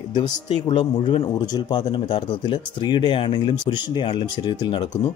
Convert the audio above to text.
ദിവസത്തേക്കുള്ള മുഴുവൻ ഊർജ്ജോൽപാദനം യഥാർത്ഥത്തിൽ സ്ത്രീയുടെ ആണെങ്കിലും പുരുഷന്റെ ആണെങ്കിലും ശരീരത്തിൽ നടക്കുന്നു.